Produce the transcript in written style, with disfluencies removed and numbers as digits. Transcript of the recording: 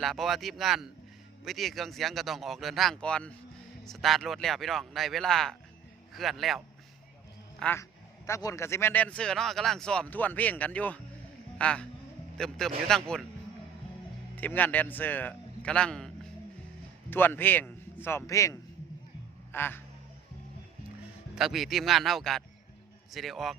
ล่ะ เพราะว่าทีมงานเวทีเครื่องเสียงก็ต้องออกเดินทางก่อน สตาร์ทรถแล้วพี่น้อง ได้เวลาเคลื่อนแล้ว อ่ะ ทางพุ้นก็สิแม่นแดนเซอร์เนาะ กำลังซ้อมทวนเพลงกันอยู่ เติมๆ อยู่ทางพุ้น ทีมงานแดนเซอร์กำลังทวนเพลง ซ้อมเพลง อ่ะ ทางพี้ทีมงานเฮาก็สิได้ออก